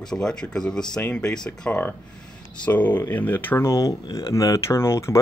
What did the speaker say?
With electric, because they're the same basic car. So in the internal combustion